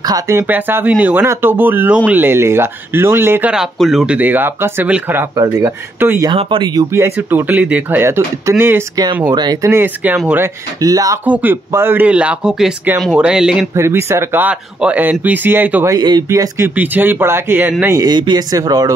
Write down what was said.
खाते में पैसा भी नहीं होगा ना तो वो लोन ले लेगा, लोन लेकर आपको लूट देगा, आपका सिविल खराब कर देगा। तो यहाँ पर यूपीआई से टोटली देखा जाए तो इतने स्कैम हो रहे हैं, इतने स्कैम हो रहे हैं, लाखों के पर डे लाखों के स्कैम हो रहे हैं, लेकिन फिर भी सरकार और एनपीसीआई तो भाई एपीएस के पीछे ही पड़ा कि नहीं एपीएस से फ्रॉड।